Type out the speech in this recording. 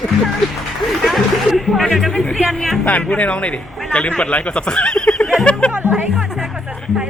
เดี๋ยวจะเป็นเซียนไง อ่านพูดให้น้องหน่อยดิ อย่าลืมกดไลค์กด subscribe อย่าลืมกดไลค์กดแชร์กด subscribe.